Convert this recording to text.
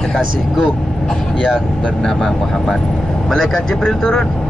Kekasihku yang bernama Muhammad. Malaikat Jibril turun.